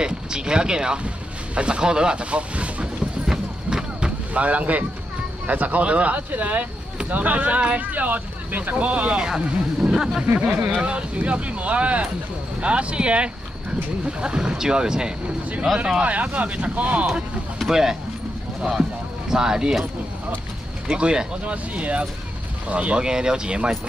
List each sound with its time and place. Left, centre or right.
0.0 s speech: right
3.3 s a sound: centre
4.3 s speech: right
9.2 s speech: centre
10.2 s speech: right; by 15.1 s centre
15.7 s speech: centre
16.0 s speech: right
17.6 s speech: centre
20.9 s speech: right
21.5 s speech: right
23.0 s speech: centre